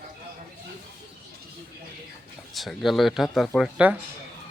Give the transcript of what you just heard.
আচ্ছা, গেল এটা। তারপর একটা।